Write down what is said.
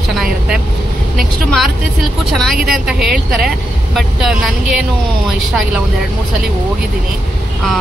ಚೆನ್ನಾಗಿರುತ್ತೆ. Next Maruti silk ಚೆನ್ನಾಗಿದೆ ಅಂತ ಹೇಳ್ತಾರೆ, ಬಟ್ ನನಗೇನು ಇಷ್ಟ ಆಗಿಲ್ಲ. ಒಂದು 2-3 ಸಲ ಹೋಗಿದ್ದೀನಿ.